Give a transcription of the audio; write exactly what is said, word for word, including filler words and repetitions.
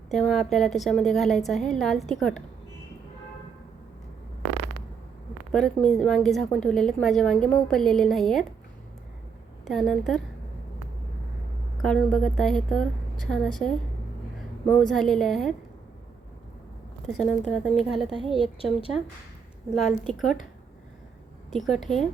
तेव्हा आपल्याला त्याच्यामध्ये घालायचं आहे लाल तिखट. परत मी वांगे झाकून ठेवलेले आहेत, माझे वांगे मऊ पडलेले नाही आहेत. त्यानंतर काढून बघत आहे तर छान असे मऊ झालेले आहेत. त्याच्यानंतर आता मी घालत आहे एक चमचा लाल तिखट. तिखट हे.